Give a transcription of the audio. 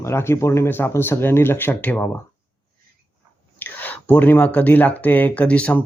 राखी पौर्णिमेचा आपण सगळ्यांनी लक्षात ठेवावा. पौर्णिमा कधी लागते, कधी संपते.